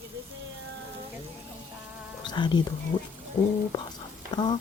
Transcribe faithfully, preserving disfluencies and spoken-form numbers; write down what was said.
고사리도 있고 버섯도.